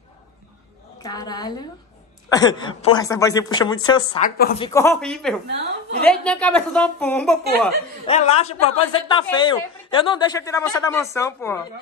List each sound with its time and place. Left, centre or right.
1.0 s a woman's voice: centre
8.1 s a woman's voice: centre